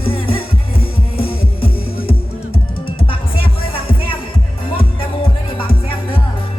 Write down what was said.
บังแซมเอ้ยบังแซมมองแต่มูแล้วนี่บังแซมเด้อ